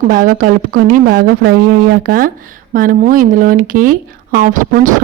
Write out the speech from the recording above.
బాగా కలుపుకొని బాగా ఫ్రై అయ్యాక మనము ఇందులోనికి హాఫ్ స్పూన్.